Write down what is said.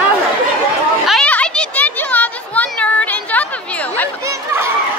I did that to this one nerd in top of you. You did that.